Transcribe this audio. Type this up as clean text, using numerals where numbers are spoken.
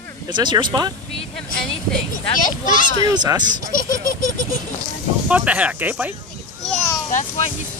Is this your spot? Feed him anything. That's why. Excuse us. What the heck, eh, Pike? Yeah. That's why he's.